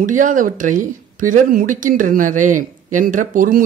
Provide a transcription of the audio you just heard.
முடியாதவற்றை பிறர் முடிக்கின்றனரே என்ற.